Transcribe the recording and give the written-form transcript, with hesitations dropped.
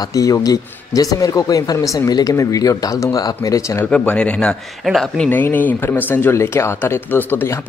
आती होगी। जैसे मेरे को कोई इन्फॉर्मेशन मिलेगी मैं वीडियो डाल दूंगा, आप मेरे चैनल पर बने रहना एंड अपनी नई नई इन्फॉर्मेशन जो लेके आता रहता दोस्तों। तो यहाँ।